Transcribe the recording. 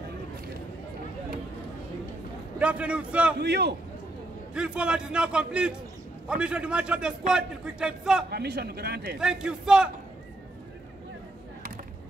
Good afternoon, sir. To you. Drill format is now complete. Permission to march up the squad in quick time, sir. Permission granted. Thank you, sir.